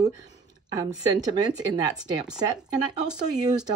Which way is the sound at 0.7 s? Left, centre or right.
Centre.